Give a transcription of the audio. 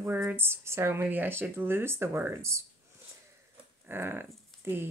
Words, so maybe I should lose the words. The